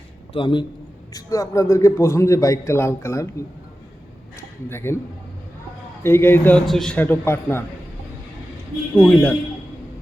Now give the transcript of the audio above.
তো আমি শুধু আপনাদেরকে প্রথম যে বাইকটা লাল কালার দেখেন, এই গাড়িটা হচ্ছে shadow partner two wheeler.